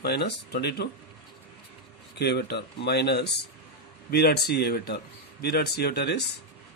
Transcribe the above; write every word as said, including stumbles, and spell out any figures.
Minus twenty two k vector minus B dot C A vector. B dot C A vector is.